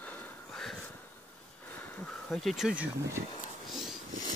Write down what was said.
Haydi çocuğum haydi.